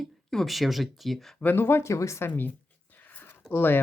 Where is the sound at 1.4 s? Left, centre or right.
Left.